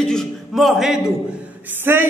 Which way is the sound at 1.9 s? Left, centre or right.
Centre.